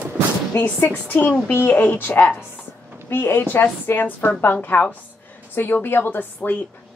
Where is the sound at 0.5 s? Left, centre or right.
Left.